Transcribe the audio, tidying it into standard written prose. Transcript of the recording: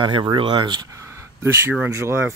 Have realized this year on July